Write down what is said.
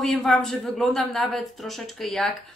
Powiem Wam, że wyglądam nawet troszeczkę jak